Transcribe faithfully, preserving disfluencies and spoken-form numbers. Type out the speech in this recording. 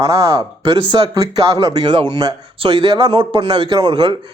ஆனால் பெருசாக கிளிக் ஆகலை அப்படிங்கிறது தான் உண்மை. ஸோ இதையெல்லாம் நோட் பண்ண விக்ரம் அவர்கள்.